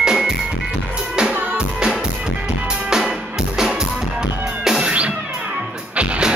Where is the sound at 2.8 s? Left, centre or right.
Centre.